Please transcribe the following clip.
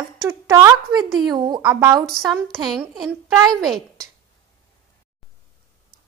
To talk with you about something in private.